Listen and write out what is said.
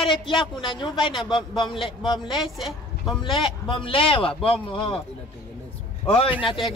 Pia kuna nyumba ina bomlewa bom oh. Inatengenezwa. Oh.